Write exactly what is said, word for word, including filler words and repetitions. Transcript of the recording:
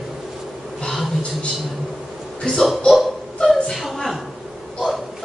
마음의 중심은. 그래서 어떤 상황, 어떤